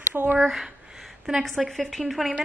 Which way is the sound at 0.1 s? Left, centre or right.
Right.